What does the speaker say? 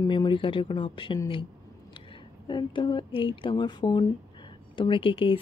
Memory কার্ডের কোনো option নেই। তো এই তো আমার ফোন। তোমরা কে কে এই